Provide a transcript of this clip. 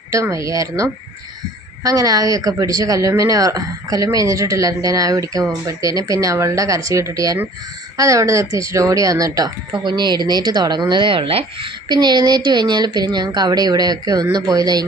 ഒട്ടും വയ്യായിരുന്നു. അങ്ങനെ ആവിയൊക്കെ പിടിച്ച് കല്ലുമ്മ എഴുന്നേറ്റിട്ടില്ലായിരുന്നു. ഞാൻ ആവി പിടിക്കാൻ പോകുമ്പോഴത്തേന് പിന്നെ അവളുടെ കരച്ചിൽ കേട്ടിട്ട് ഞാൻ അതവിടെ നിർത്തി വെച്ചിട്ട് ഓടി വന്നു കേട്ടോ. അപ്പോൾ കുഞ്ഞ് എഴുന്നേറ്റ് തുടങ്ങുന്നതേ ഉള്ളേ. പിന്നെ എഴുന്നേറ്റ് കഴിഞ്ഞാൽ പിന്നെ ഞങ്ങൾക്ക് അവിടെ ഇവിടെയൊക്കെ ഒന്ന് പോയത്.